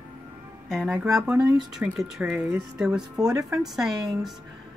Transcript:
And I grabbed one of these trinket trays. There was 4 different sayings.